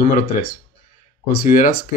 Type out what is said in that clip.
Número 3. ¿Consideras que